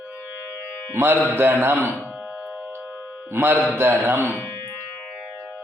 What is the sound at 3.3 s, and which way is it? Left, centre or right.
Music, right.